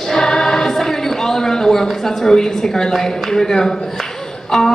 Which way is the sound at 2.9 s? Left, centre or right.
Centre.